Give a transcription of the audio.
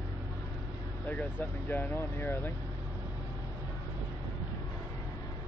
They got something going on here, I think.